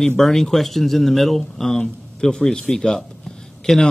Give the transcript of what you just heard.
Any burning questions in the middle? Feel free to speak up. Can